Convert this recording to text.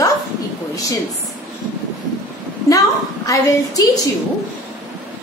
Of equations. Now I will teach you.